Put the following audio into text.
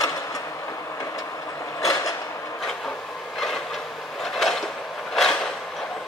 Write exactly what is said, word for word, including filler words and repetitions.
(no speech)